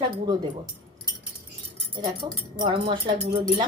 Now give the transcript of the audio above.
গুঁড়ো দেবো। দেখো গরম মশলা গুঁড়ো দিলাম।